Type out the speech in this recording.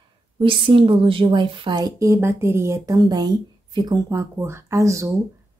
Os símbolos de Wi-Fi e bateria também ficam com a cor azul.